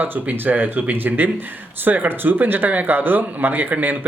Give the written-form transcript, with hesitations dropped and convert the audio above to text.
చూపించింది. సో ఇక్కడ చూపించటమే కాదు, మనకి ఇక్కడ నేను